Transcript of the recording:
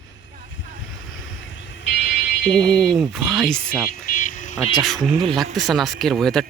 ও ভাই সাব, আর যা সুন্দর লাগতেছে না আজকের ওয়েদার।